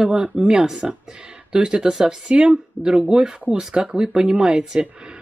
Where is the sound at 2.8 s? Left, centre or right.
Right.